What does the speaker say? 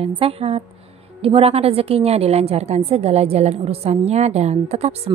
Sehat, dimurahkan rezekinya, dilancarkan segala jalan urusannya, dan tetap semangat.